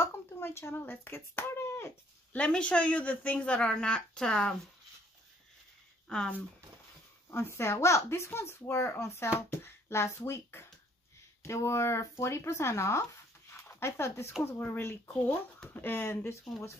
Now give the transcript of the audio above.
Welcome to my channel. Let's get started. Let me show you the things that are not on sale. Well, these ones were on sale last week. They were 40% off. I thought these ones were really cool, and this one was